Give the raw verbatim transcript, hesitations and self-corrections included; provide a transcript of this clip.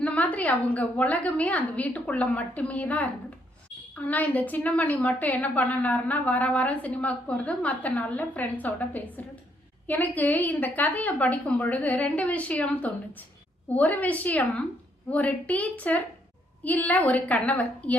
இந்த மாதிரி அவங்க உலகமே அந்த வீட்டுக்குள்ளே மட்டுமே தான் இருந்தது. ஆனால் இந்த சின்னமணி மட்டும் என்ன பண்ணினாருன்னா, வார வாரம் சினிமாவுக்கு போகிறது, மற்ற நாளில் ஃப்ரெண்ட்ஸோட பேசுகிறது. எனக்கு இந்த கதையை படிக்கும் பொழுது ரெண்டு விஷயம் தோணுச்சு. ஒரு விஷயம், ஒரு டீச்சர் இல்லை ஒரு கணவர்.